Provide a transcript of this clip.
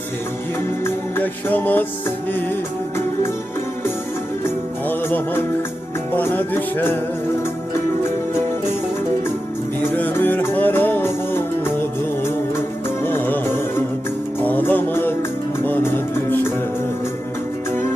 Sevgim yaşamaz ki, ağlamak bana düşer. Bir ömür harap oldu, ah, ağlamak bana düşer.